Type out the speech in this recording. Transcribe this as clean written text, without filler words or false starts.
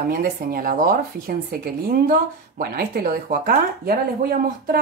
También de señalador, fíjense qué lindo. Bueno, este lo dejo acá y ahora les voy a mostrar.